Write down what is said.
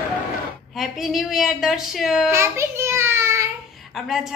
Happy new year দর্শক। Happy new year. আমরা।